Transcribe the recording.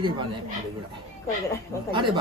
ればね、これぐらい。これぐらい。あれば。